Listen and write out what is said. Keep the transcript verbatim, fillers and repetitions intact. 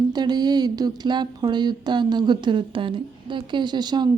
ಹಿಂದ್ಗಡೆಯೇ ಇದ್ದು ಕ್ಲಾಪ್ ಹೊಡೆಯುತ್ತಾ ನಗುತ್ತಿರುತ್ತಾನೆ. ಅದಕ್ಕೆ ಶಶಾಂಕ್.